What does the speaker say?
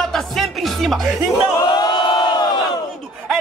Tá sempre em cima. Então, vagabundo é.